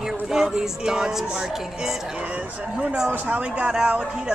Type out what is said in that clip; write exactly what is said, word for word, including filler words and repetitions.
Here with all these dogs barking and It stuff. is, and who knows how he got out. He